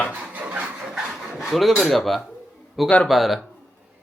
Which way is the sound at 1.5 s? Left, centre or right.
Centre.